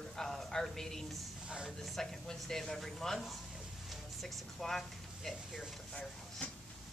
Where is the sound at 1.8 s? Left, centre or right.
Centre.